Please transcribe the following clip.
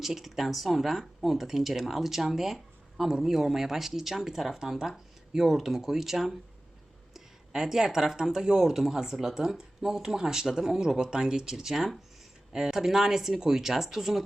Çektikten sonra onu da tencereme alacağım ve hamurumu yoğurmaya başlayacağım. Bir taraftan da yoğurdumu koyacağım. Diğer taraftan da yoğurdumu hazırladım. Nohutumu haşladım. Onu robottan geçireceğim. Tabii nanesini koyacağız. Tuzunu.